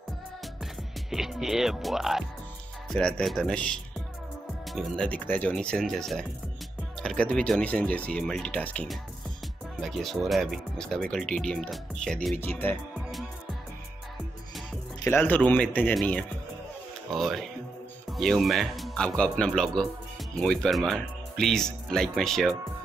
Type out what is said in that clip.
फिर आता है तनुष। ये बंदा दिखता है जॉनी सेन जैसा है, हरकत भी जॉनी सेन जैसी है, मल्टीटास्किंग है। बाकी ये सो रहा है अभी, इसका भी कल TDM था, शायद ये भी जीता है। फिलहाल तो रूम में इतने जन ही हैं। और ये हूँ मैं, आपका अपना blogger Mohit Parmar. Please like my share.